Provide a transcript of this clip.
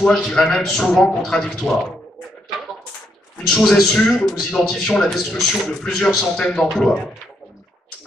Je dirais même souvent contradictoires. Une chose est sûre, nous identifions la destruction de plusieurs centaines d'emplois.